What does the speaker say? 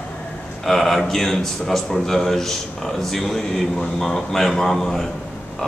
Агент распродаж земли, и моя мама.